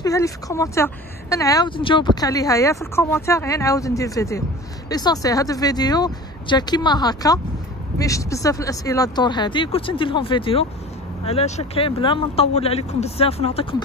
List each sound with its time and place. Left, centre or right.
0.0 s speech: centre